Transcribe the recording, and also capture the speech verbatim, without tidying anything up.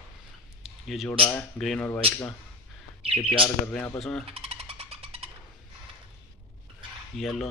ये जोड़ा है ग्रीन और वाइट का, ये प्यार कर रहे हैं आपस में। येलो।